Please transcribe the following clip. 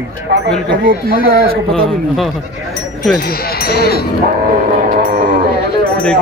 बिल्कुल। अब वो पी रहा है, उसको पता भी नहीं। हाँ, बिल्कुल।